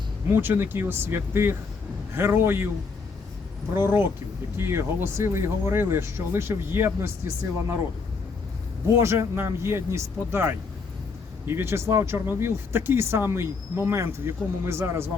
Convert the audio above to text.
Мучеників, святих, героїв, пророків, які голосили і говорили, що лише в єдності сила народу. Боже, нам єдність подай. І В'ячеслав Чорновіл в такий самий момент, в якому ми зараз з вами.